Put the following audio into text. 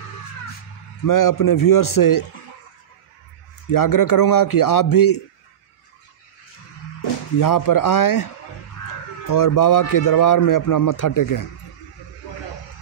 मैं अपने व्यूअर्स से ये आग्रह करूंगा कि आप भी यहाँ पर आएँ और बाबा के दरबार में अपना मत्था टेकें।